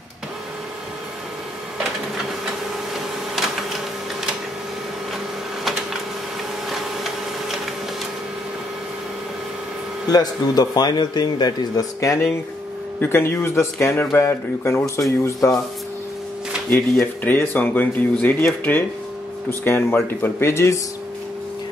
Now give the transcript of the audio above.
Let's do the final thing, that is the scanning. You can use the scanner bed, you can also use the ADF tray. So I'm going to use ADF tray to scan multiple pages.